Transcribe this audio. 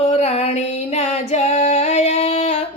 રાણીના જયા.